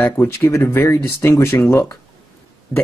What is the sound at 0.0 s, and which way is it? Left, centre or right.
Speech, left.